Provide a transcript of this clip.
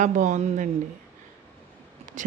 బాగుందండి.